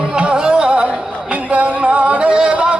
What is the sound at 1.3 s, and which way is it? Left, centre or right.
Yodeling, right.